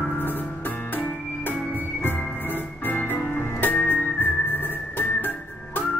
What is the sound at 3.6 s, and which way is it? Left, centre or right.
Music, left.